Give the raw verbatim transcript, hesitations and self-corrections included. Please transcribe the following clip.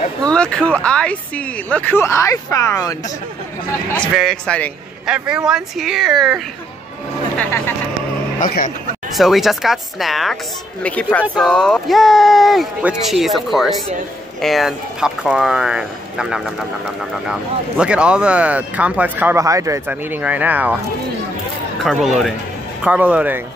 Look who I see! Look who I found! It's very exciting. Everyone's here! Okay. So we just got snacks. Mickey pretzel. Yay! With cheese, of course. And popcorn. Nom nom nom nom nom nom nom nom nom. Look at all the complex carbohydrates I'm eating right now. Carbo loading. Carbo loading.